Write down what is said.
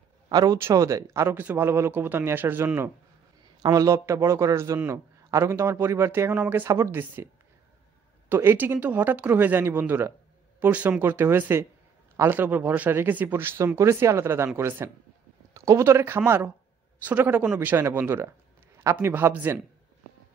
আরও উৎসাহ দেয় আরও কিছু ভালো ভালো কবুতর নিয়ে আসার জন্য, আমার লবটা বড় করার জন্য, আরও কিন্তু আমার পরিবার থেকে এখন আমাকে সাপোর্ট দিচ্ছে। তো এটি কিন্তু হঠাৎ করে হয়ে যায়নি বন্ধুরা, পরিশ্রম করতে হয়েছে, আল্লাহ তাআলার উপর ভরসা রেখেছি, পরিশ্রম করেছি, আল্লাহ তাআলা দান করেছেন। কবুতরের খামার ছোটোখাটো কোনো বিষয় না বন্ধুরা। আপনি ভাবছেন।